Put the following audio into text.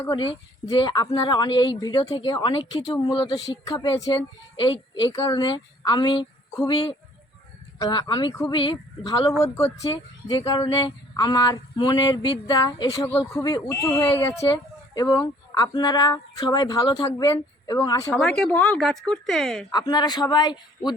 করি যে আপনারা এই ভিডিও থেকে অনেক কিছু মূলত শিক্ষা পেয়েছেন। এই কারণে আমি খুবই ভালো বোধ করছি, যে কারণে আমার মনের বিদ্যা এ সকল খুবই উঁচু হয়ে গেছে। এবং আপনারা সবাই ভালো থাকবেন এবং আশা করি সবাইকে বল গাছ করতে। আপনারা সবাই।